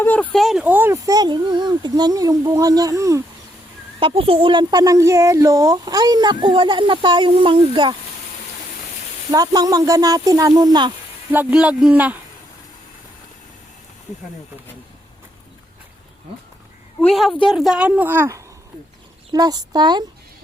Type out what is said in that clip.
Fell, all fell. Tignan nyo yung bunga niya. Tapos uulan pa ng yelo. Ay naku, wala na tayong mangga. Lahat ng mangga natin ano na, laglag na. We have there the ano ah. Last time.